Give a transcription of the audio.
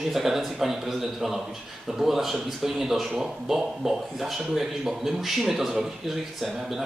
Za kadencji pani prezydent Ronowicz, no było zawsze blisko i nie doszło, bo i zawsze był jakiś bo. My musimy to zrobić, jeżeli chcemy, aby